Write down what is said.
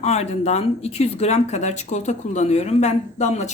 Ardından 200 gram kadar çikolata kullanıyorum. Ben damla